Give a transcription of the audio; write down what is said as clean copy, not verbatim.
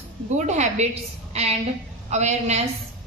Good habits and awareness.